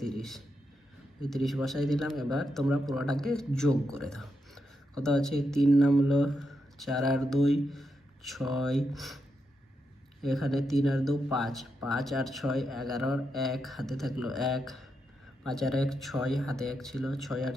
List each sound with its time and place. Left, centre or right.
0.0 s a sound: centre
1.2 s a man's voice: centre
10.2 s a man's voice: centre